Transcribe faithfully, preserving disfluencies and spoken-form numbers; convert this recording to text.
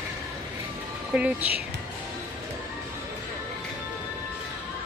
Ключ.